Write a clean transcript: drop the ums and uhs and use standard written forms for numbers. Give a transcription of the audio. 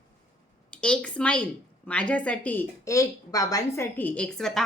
एक स्माईल माझ्यासाठी, एक बाबांसाठी, एक स्वतः.